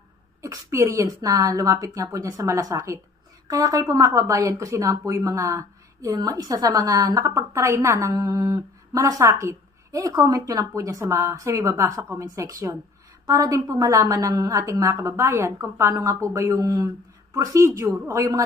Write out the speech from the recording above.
experience na lumapit nga po dyan sa Malasakit. Kaya kayo po mga kababayan, kung sino po yung isa sa mga nakapag-try na ng Malasakit, eh i-comment nyo lang po dyan sa may baba sa comment section. Para din po malaman ng ating mga kababayan kung paano nga po ba yung procedure o yung mga